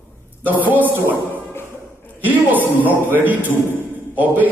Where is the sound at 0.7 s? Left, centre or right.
Right.